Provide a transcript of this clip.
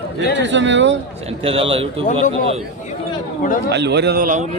ಎಷ್ಟು ಸ್ವಾಮಿ ಇವು? ಸಂತೆದೆಲ್ಲ ಯೂಟ್ಯೂಬ್ ಅಲ್ಲಿ ಓರಿಯೋದಲ್ಲ ಅವ್ನು.